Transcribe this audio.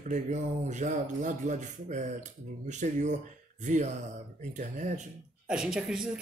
Pregão já lá do lado no exterior via internet? A gente acredita.